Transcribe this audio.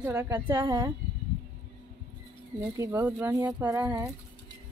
थोड़ा कच्चा है, जो कि बहुत बढ़िया फरा है।